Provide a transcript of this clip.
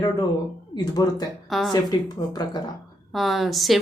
ಎರಡು ಇದು ಬರುತ್ತೆ ಸೇಫ್ಟಿ ಪ್ರಕಾರ. ಸೇಫ್.